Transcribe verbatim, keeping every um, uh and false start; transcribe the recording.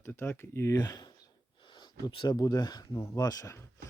Так, і тут все буде, ну, ваше.